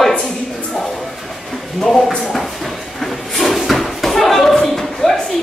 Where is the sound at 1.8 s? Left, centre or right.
Centre.